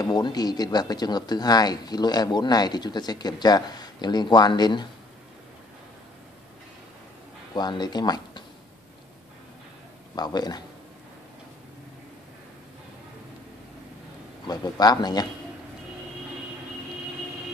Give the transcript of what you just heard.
E4 thì cái trường hợp thứ hai, khi lỗi E4 này thì chúng ta sẽ kiểm tra liên quan đến cái mạch bảo vệ này, bảo vệ áp này nhé.